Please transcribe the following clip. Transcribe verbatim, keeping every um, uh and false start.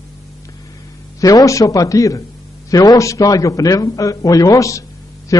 Θεός ο Πατήρ, Θεός το Άγιο Πνεύμα, ο Υιός,